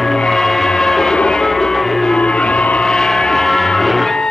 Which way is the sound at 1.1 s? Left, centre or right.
Left.